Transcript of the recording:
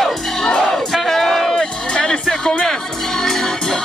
LC começa.